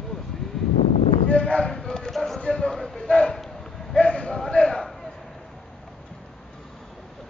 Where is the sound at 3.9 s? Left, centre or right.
Left.